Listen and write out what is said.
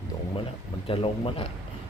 ลงมาแล้ว มันจะลงมาแล้ว